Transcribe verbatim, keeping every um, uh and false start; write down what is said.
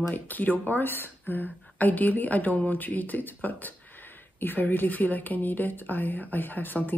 My keto bars. Uh, ideally, I don't want to eat it, but if I really feel like I need it, I, I have something.